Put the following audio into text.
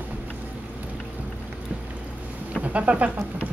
빨빨빨빨.